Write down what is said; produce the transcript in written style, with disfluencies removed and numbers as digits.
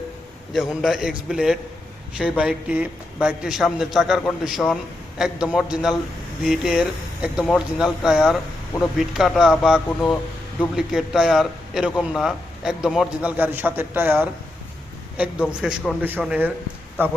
যে Honda x blade, সেই বাইকটির সামনের চাকার কন্ডিশন একদম অরিজিনাল ভিটের, একদম অরিজিনাল টায়ার, কোনো বিট কাটা বা কোনো ডুপ্লিকেট টায়ার এরকম না, একদম অরিজিনাল গাড়ির সাথে টায়ার, একদম ফ্রেশ কন্ডিশনের। তারপর।